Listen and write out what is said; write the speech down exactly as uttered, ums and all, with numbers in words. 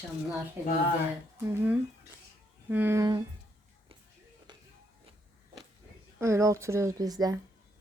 Akşamlar hepinize. Hı hı. Hmm. Öyle oturuyoruz biz de.